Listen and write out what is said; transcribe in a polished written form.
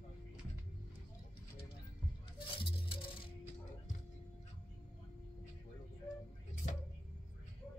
(no speech)